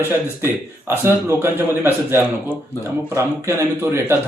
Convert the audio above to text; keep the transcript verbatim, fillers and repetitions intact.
दिसते असं लोकांच्या मध्ये मेसेज जायला नको. त्यामुळे प्रामुख्याने आम्ही तो रेटा.